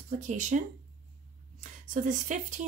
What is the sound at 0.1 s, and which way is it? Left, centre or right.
Speech, right.